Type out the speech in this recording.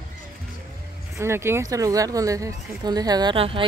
Aquí en este lugar donde se agarran.